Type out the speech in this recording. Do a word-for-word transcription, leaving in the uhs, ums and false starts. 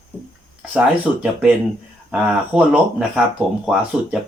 ซ้ายสุดจะเป็น ขั้วลบนะครับผมขวาสุดจะ